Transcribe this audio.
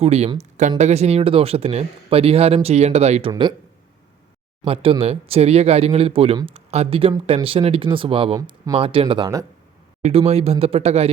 കൂടിയും കണ്ടകശനിയുടെ ദോഷത്തിന് പരിഹാരം ചെയ്യേണ്ടതായിട്ടുണ്ട്. മറ്റൊന്ന്, ചെറിയ കാര്യങ്ങളിൽ പോലും അധികം ടെൻഷൻ അടിക്കുന്ന സ്വഭാവം മാറ്റേണ്ടതാണ്. വീടുമായി ബന്ധപ്പെട്ട.